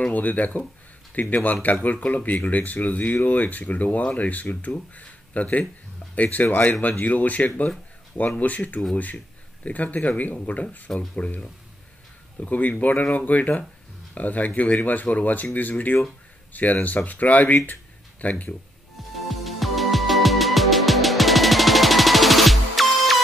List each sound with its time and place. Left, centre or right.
0.0 s speech: left
12.4 s speech: left
19.1 s music: centre